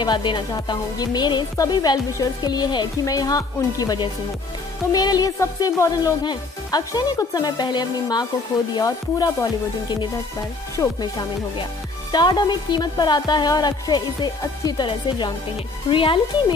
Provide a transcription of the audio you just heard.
धन्यवाद देना चाहता हूँ। ये मेरे सभी वेल विशर्स के लिए है कि मैं यहाँ उनकी वजह से हूँ। वो मेरे लिए सबसे इम्पोर्टेंट लोग हैं। अक्षय ने कुछ समय पहले अपनी माँ को खो दिया और पूरा बॉलीवुड उनके निधन पर शोक में शामिल हो गया। स्टारडम एक कीमत पर आता है और अक्षय इसे अच्छी तरह से जानते हैं। रियलिटी में।